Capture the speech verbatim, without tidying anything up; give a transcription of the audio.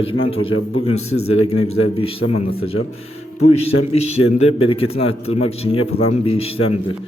Ercüment Hoca. Bugün sizlere yine güzel bir işlem anlatacağım. Bu işlem iş yerinde bereketini arttırmak için yapılan bir işlemdir.